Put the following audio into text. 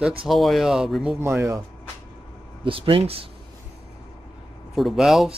That's how I remove my the springs for the valves.